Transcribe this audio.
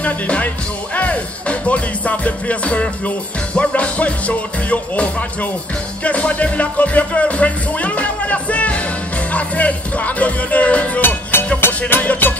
The night too. Hey, the police have the place curfew. Warrant when short for you overdue. Guess what, them lock up your girlfriend too. You know what I say? I said, calm down your nerves. You're pushing and you're chucking.